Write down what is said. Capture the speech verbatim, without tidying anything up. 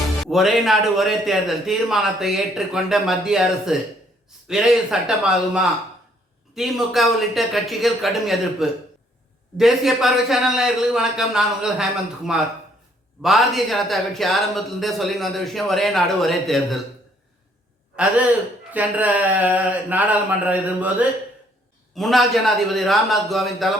ஒரே நாடு ஒரே தேர்தல் தீர்மானத்தை ஏற்றுக்கொண்ட மத்திய அரசு விரைவில் சட்டமாகுமா? திமுக உள்ளிட்ட கட்சிகள் கடும் எதிர்ப்பு. தேசிய பார்வை சேனல் நேயர்களுக்கு வணக்கம். நான் உங்கள் ஹேமந்த் குமார். பாரதிய ஜனதா கட்சி ஆரம்பத்திலிருந்தே சொல்லின்னு வந்த விஷயம் ஒரே நாடு ஒரே தேர்தல். அது சென்ற நாடாளுமன்றம் இருக்கும்போது முன்னாள் ஜனாதிபதி ராம்நாத் கோவிந்த் தலைமை.